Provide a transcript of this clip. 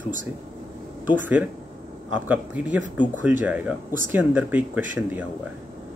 Through से, तो फिर आपका PDF 2 खुल जाएगा। उसके अंदर पे एक क्वेश्चन दिया हुआ है।